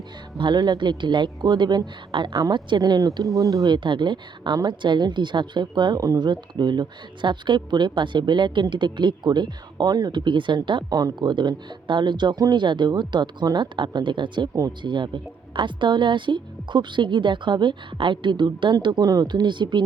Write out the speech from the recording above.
ভালো লাগলে একটি লাইক করে দেবেন, আর আমার চ্যানেলে নতুন বন্ধু হয়ে থাকলে আমার চ্যানেলটি সাবস্ক্রাইব করার অনুরোধ রইল। সাবস্ক্রাইব করে পাশে বেল আইকনটিতে ক্লিক করে অল নোটিফিকেশানটা অন করে দেবেন, তাহলে যখনই যা দেবো তৎক্ষণাৎ আপনাদের কাছে পৌঁছে যাবে। আজ তাহলে আসি, খুব শীঘ্রই দেখা হবে আরেকটি দুর্দান্ত কোনো নতুন রেসিপি।